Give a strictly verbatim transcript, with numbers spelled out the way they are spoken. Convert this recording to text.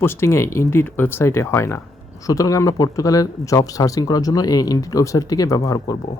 পোস্টিংয়ে indeed ওয়েবসাইটে হয় না। সুতরাং আমরা পর্তুগালের জব সার্চিং করার জন্য এই ইনডিড ওয়েবসাইটটিকে ব্যবহার করব।